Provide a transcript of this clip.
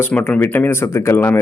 மற்றும் விட்டமின் சத்துக்கள்லாம்.